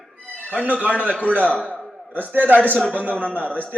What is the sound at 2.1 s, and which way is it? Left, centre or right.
A man's voice, right.